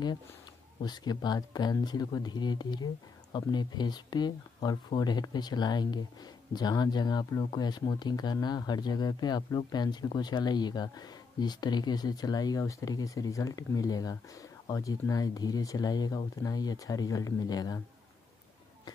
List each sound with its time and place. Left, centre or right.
0.8 s speech: centre